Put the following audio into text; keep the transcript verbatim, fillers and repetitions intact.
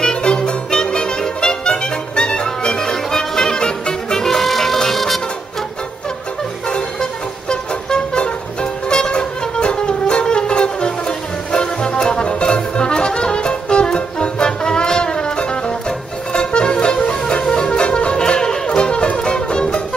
(no speech)